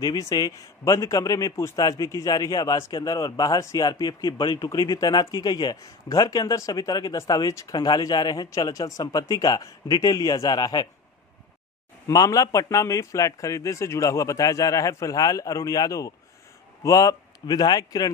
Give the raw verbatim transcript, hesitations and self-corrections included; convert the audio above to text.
देवी से बंद कमरे में पूछताछ भी की जा रही है। आवास के अंदर और बाहर सीआरपीएफ की बड़ी टुकड़ी भी तैनात की गई है। घर के अंदर सभी तरह के दस्तावेज खंगाले जा रहे हैं। चल अचल संपत्ति का डिटेल लिया जा रहा है। मामला पटना में फ्लैट खरीदने से जुड़ा हुआ बताया जा रहा है। फिलहाल अरुण यादव व विधायक किरण।